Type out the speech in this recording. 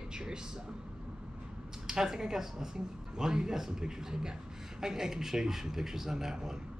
Pictures, so. Well, you got some pictures of it. I can show you some pictures on that one.